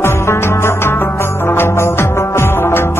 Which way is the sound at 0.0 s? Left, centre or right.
Left.